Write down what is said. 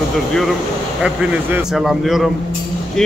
Diyorum. Hepinizi selamlıyorum.